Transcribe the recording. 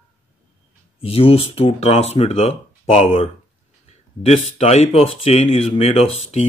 used to transmit the power. This type of chain is made of steel.